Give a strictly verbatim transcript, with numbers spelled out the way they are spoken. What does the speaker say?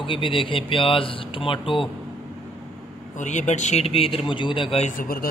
की भी देखें, प्याज, टमाटो और ये बेडशीट भी इधर मौजूद है गाइस, ज़बरदस्त।